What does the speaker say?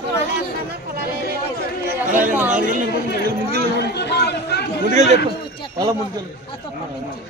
ముందుకెళ్ళి చెప్పు, అలా ముందుకెళ్ళి.